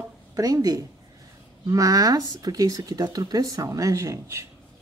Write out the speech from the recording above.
Prender. Mas, porque isso aqui dá tropeção, né, gente?